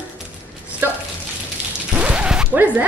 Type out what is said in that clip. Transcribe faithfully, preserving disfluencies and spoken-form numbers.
Stop. What is that?